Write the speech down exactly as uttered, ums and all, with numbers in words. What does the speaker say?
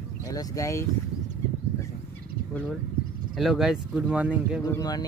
Hello guys. બોલ બોલ. Hello guys, good morning કે. Good morning.